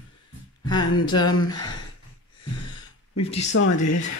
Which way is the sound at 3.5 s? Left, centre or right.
Left.